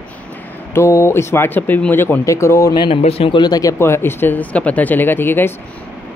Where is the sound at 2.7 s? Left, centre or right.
Left.